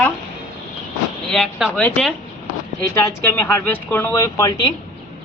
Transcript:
এই একটা হয়েছে, এটা আজকে আমি হারভেস্ট করে নেবো এই ফলটি।